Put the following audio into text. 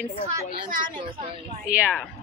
Clockwise. Anti-clockwise. Yeah.